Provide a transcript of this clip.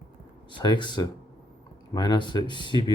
4x 마이너스 12.